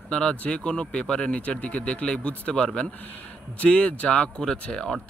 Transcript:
আপনারা যে কোনো পেপারের নিচের দিকে দেখলেই বুঝতে পারবেন যে যা করেছে।